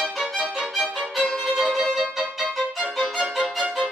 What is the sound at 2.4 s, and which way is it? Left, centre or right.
Violin, right.